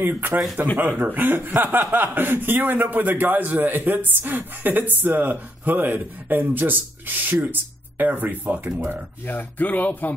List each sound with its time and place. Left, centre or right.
0.0 s speech: right
9.2 s speech: left